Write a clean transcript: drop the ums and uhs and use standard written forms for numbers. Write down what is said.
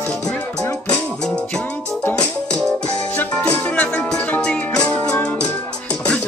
Je me prends pour une gangsta. Je retourne sur la scène pour chanter encore. En plus.